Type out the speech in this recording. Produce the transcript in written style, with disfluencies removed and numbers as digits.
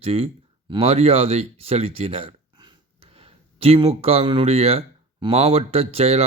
மரியாதை செலுத்தினர். திமுகவினுடைய மாவட்ட செயலாளர்.